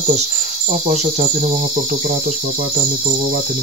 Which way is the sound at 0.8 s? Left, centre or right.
Right.